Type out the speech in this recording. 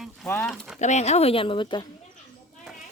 ว่า กระแบงเอาเหยยันมาเบิดก่อน